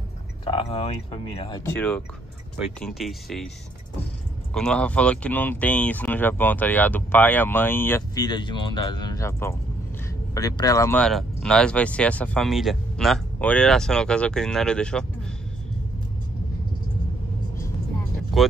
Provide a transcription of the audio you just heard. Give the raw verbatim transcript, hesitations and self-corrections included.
Carrão, hein, família? Hachiroku, oitenta e seis. Quando o Rafa falou que não tem isso no Japão, tá ligado? O pai, a mãe e a filha de mão dada no Japão. Falei pra ela, mano, nós vai ser essa família, né? 俺らその家族になるでしょ?